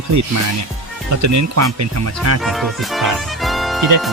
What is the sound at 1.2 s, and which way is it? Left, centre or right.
Speech, right.